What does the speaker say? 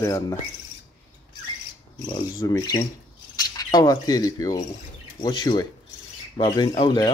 یان نا؟ با زوومی کەین. ئەوە تێلی پێوە بوو. وەچی وەی با بین ئەو لایە.